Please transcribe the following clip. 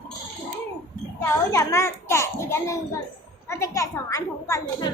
เดี๋ยวจะมาแกะอีกอันหนึ่งก่อนเราจะแกะสองอันพร้อมกันเลย